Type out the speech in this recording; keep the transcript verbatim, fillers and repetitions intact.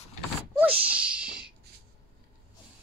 Whoosh!